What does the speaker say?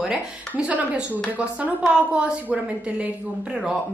Mi sono piaciute, costano poco, sicuramente le ricomprerò.